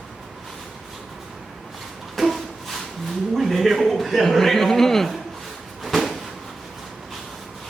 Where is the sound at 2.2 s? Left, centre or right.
Centre.